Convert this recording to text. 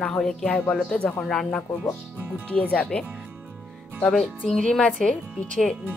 না হলে কী হয় বলো তো, যখন রান্না করব গুটিয়ে যাবে। তবে চিংড়ি মাছের পিঠে।